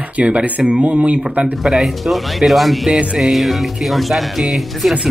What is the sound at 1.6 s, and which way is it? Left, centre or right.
Speech, centre.